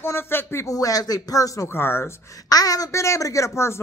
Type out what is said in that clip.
Going to affect people who have their personal cars. I haven't been able to get a personal